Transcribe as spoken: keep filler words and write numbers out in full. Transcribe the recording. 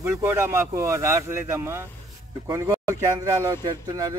డబ్బులు కూడా మాకు రావట్లేదమ్మా. కొనుగోలు కేంద్రాలు తెరుతున్నారు.